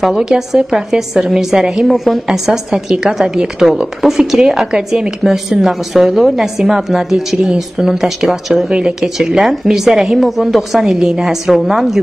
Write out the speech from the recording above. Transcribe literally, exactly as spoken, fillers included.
Morfologiyası professor Mirzə Rəhimovun əsas tədqiqat obyekti olub. Bu fikri akademik Möhsün Nağısoylu Nəsimi adına Dilçilik İnstitutunun təşkilatçılığı ilə keçirilən Mirzə Rəhimovun doxsan illiyinə həsr olunan.